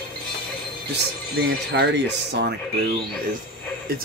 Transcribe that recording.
Just the entirety of Sonic Boom is... It's